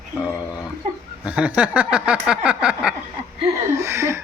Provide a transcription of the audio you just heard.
Oh.